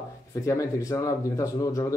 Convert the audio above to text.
Effettivamente Cristiano Ronaldo diventasse un nuovo giocatore.